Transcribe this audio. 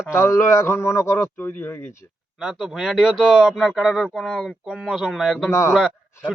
তাহলে এখন মনে করো তৈরি হয়ে গেছে। না তো ভুঁইয়াডিও তো আপনার কাড়াটার কোনো কম মৌসুম না, একদম পুরা।